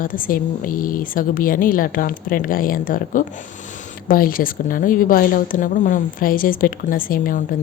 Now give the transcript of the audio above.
తర్వాత సేమ్ ఈ సగ్గుబియ్యాన్ని ఇలా ట్రాన్స్పరెంట్గా అయ్యేంత వరకు బాయిల్ చేసుకున్నాను. ఇవి బాయిల్ అవుతున్నప్పుడు మనం ఫ్రై చేసి పెట్టుకున్న సేమియా ఉంటుంది.